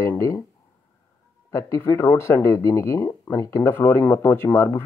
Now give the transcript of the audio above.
అండి. 30 feet roads అండి దీనికి. మనకి కింద ఫ్లోరింగ్ మొత్తం వచ్చి మార్బుల్.